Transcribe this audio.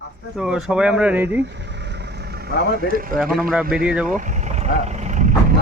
তো সবাই আমরা রেডি, তো এখন আমরা বেরিয়ে যাব।